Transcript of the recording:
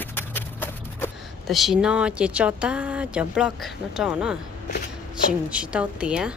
Ta chỉ nó chỉ cho ta cho block nó cho nó chừng chỉ tao tía.